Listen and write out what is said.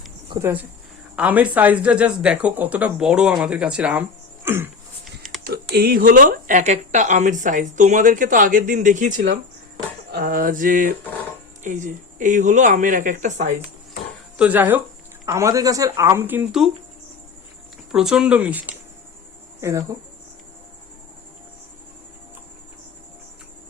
কোথায় আছে আমের সাইজটা? জাস্ট দেখো কতটা বড় আমাদের কাছের আম। তো এই হলো এক একটা আমের সাইজ। তোমাদেরকে তো আগের দিন দেখিয়েছিলাম যে এই যে এই হলো আমের এক একটা সাইজ। তো যাই হোক, আমাদের কাছের আম কিন্তু প্রচন্ড মিষ্টি। এই দেখো।